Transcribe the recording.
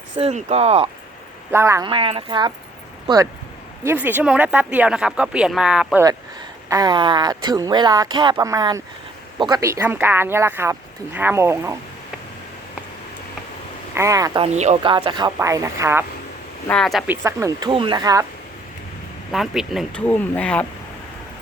ซึ่งก็ หลังๆมานะครับ เปิด 24 ชั่วโมงได้แป๊บเดียวนะครับ ก็เปลี่ยนมาเปิด ถึงเวลาแค่ประมาณ ปกติทำการเนี่ยแหละครับ ถึง 5 โมงเนาะ ตอนนี้โอก็จะเข้าไปนะครับ น่าจะปิดสัก1 ทุ่มนะครับ ร้านปิด1 ทุ่มนะครับ